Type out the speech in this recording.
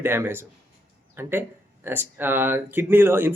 Damage. అంటే కిడ్నీలో.